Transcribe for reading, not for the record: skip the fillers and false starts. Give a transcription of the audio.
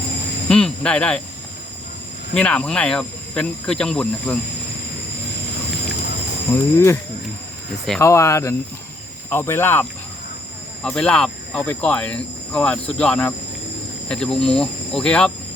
ได้ มีน้ำข้างในครับ เป็นคือจังบุญนะเบิ่ง เออ แซ่บ เขาว่าเดี๋ยวเอาไปลาบ เอาไปลาบ เอาไปก้อย เขาว่าสุดยอดนะครับ เห็ดจมูกหมู โอเคครับ